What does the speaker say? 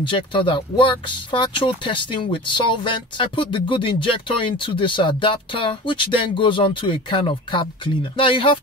Injector that works. For actual testing with solvent, I put the good injector into this adapter, which then goes onto a can of carb cleaner. Now you have